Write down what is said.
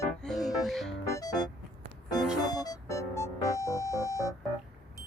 아이고 이뻐라. 이거 먹어.